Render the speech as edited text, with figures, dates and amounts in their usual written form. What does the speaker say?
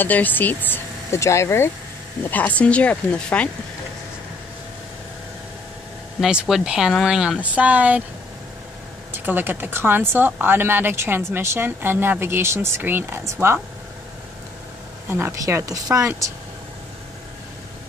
Leather seats, the driver and the passenger up in the front. Nice wood paneling on the side. Take a look at the console, automatic transmission and navigation screen as well. And up here at the front.